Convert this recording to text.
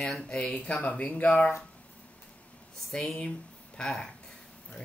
And a Camavinga, same pack.